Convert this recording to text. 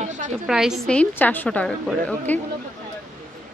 তো price same 400 টাকা করে। ওকে।